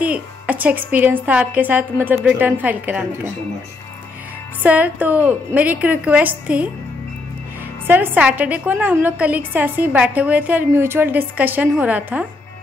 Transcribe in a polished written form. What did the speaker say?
ही अच्छा एक्सपीरियंस था आपके साथ, मतलब रिटर्न फाइल कराने का। सर तो मेरी एक रिक्वेस्ट थी सर, सैटरडे को ना हम लोग कलीग्स ऐसे ही बैठे हुए थे और म्यूचुअल डिस्कशन हो रहा था।